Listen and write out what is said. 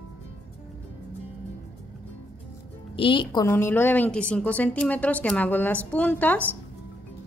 Y con un hilo de 25 centímetros quemamos las puntas.